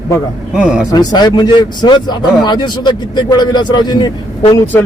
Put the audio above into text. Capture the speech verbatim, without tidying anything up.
बघा. हं, असं. आणि साहेब म्हणजे सहज आता हा. माझे सुद्धा कित्येक वेळा विलासरावजींनी फोन उचलले.